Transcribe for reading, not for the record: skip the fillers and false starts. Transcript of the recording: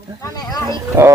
มาแม่มาอีก โอ้